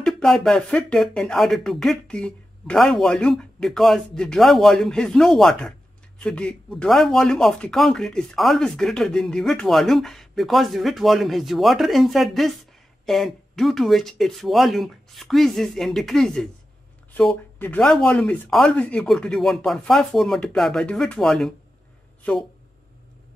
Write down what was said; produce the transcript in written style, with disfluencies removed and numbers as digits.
Multiply by a factor in order to get the dry volume, because the dry volume has no water. So the dry volume of the concrete is always greater than the wet volume, because the wet volume has the water inside this, and due to which its volume squeezes and decreases. So the dry volume is always equal to the 1.54 multiplied by the wet volume. So